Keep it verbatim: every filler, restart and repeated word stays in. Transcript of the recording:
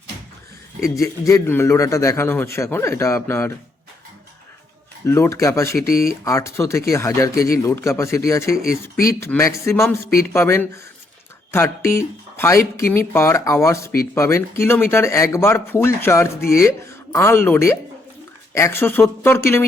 এই যে যে লোডারটা দেখানো হচ্ছে এখন, এটা আপনার লোড ক্যাপাসিটি আটশো থেকে হাজার KG load capacity আছে। এই speed, maximum speed পাবেন thirty five কিমি per hour speed পাবেন। কিলোমিটার একবার ফুল চার্জ দিয়ে আনলোডে একশো সত্তর কিলোমিটার।